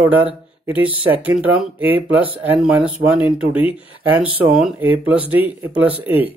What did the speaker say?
Order, it is second term a plus n minus 1 into d and so on, a plus d, a plus a.